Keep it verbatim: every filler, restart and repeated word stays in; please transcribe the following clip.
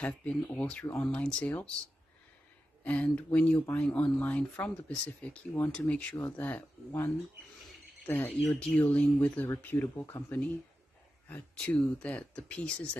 Have been all through online sales. And when you're buying online from the Pacific, you want to make sure that, one, that you're dealing with a reputable company, uh, two, that the pieces